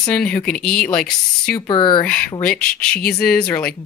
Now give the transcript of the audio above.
Who can eat like super rich cheeses or like